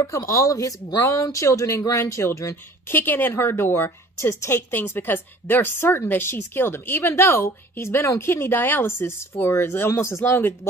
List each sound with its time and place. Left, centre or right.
0.0 s speech: left
2.9 s a woman's voice: left
4.6 s a woman's voice: left